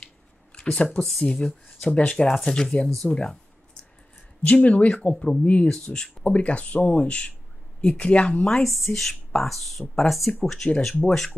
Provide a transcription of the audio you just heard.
Isso é possível sob as graças de Vênus Urano. Diminuir compromissos, obrigações e criar mais espaço para se curtir as boas